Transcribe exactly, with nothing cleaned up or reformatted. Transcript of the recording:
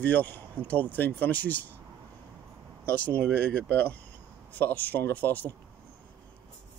Until the time finishes. That's the only way to get better, fitter, stronger, faster.